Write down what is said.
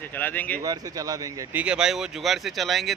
से चला देंगे। जुगाड़ से चला देंगे, ठीक है भाई, वो जुगाड़ से चलाएंगे।